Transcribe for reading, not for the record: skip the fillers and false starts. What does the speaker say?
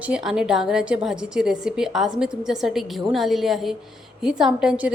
आणि डांगऱ्याची भाजीची रेसिपी आज मी तुमच्यासाठी घेऊन आलेली आहे. ही चामट्यांची.